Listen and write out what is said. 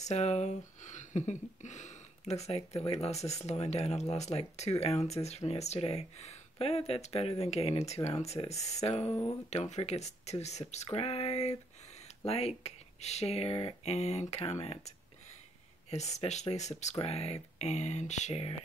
So looks like the weight loss is slowing down. I've lost like 2 ounces from yesterday, but that's better than gaining 2 ounces. So don't forget to subscribe, like, share, and comment. Especially subscribe and share.